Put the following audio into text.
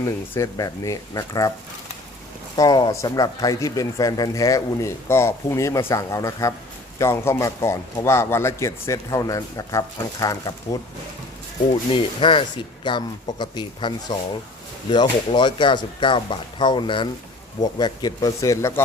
1 เซตแบบนี้นะครับ ก็สำหรับใครที่เป็นแฟนพันธุ์แท้อูนิก็พรุ่งนี้มาสั่งเอานะครับ จองเข้ามาก่อน เพราะว่าวันละ 7 เซตเท่านั้นนะครับ อังคารกับพุธ อูนิ50 กรัมปกติ1,200เหลือ 699 บาทเท่านั้น บวก VAT 7%แล้วก็